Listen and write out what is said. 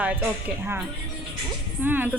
Okay, हां. तू.